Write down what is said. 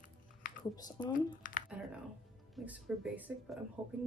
hoops on. I don't know, like super basic, but I'm hoping